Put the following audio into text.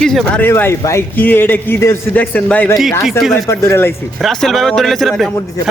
আরে ভাই ভাই কি এটা কি দেখছি দেখছেন ভাই? ভাই রাসেল ভাইপার ধরে লাইছি। রাসেল ভাইপার ধরে লাইছেন আপনি? কামড় দিছে।